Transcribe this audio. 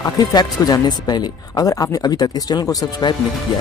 आखिरी फैक्ट्स को जानने से पहले अगर आपने अभी तक इस चैनल को सब्सक्राइब नहीं किया।